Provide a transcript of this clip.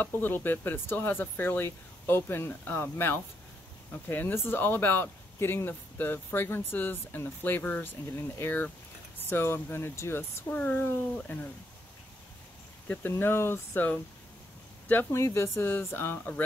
Up a little bit, but it still has a fairly open mouth. Okay, and this is all about getting the fragrances and the flavors and getting the air. So I'm going to do a swirl and get the nose. So definitely this is a red.